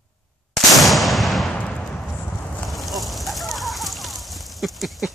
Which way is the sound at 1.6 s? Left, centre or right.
Centre.